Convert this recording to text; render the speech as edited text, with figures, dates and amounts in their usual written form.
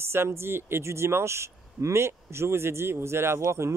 Samedi et du dimanche. Mais je vous ai dit, vous allez avoir une